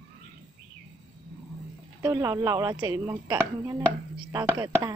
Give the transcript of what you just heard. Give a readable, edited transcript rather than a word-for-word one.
Tuaj laus laus los tseem mus kawm thiab na, tsis tau kawm tag.